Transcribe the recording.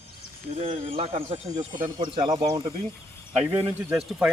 ఇదే villa construction చేసుకోవడానికి కూడా చాలా బాగుంటుంది. హైవే నుంచి జస్ట్ 5.